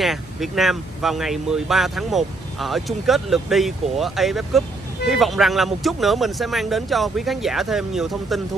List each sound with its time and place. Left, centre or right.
0.0 s speech: centre